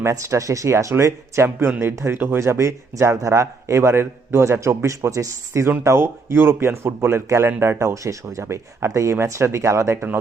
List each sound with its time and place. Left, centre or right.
0.0 s speech: right